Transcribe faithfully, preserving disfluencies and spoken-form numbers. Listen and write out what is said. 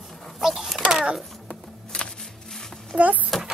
Like, um, this.